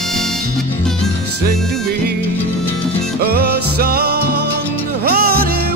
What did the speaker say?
Sing to me a song, honey.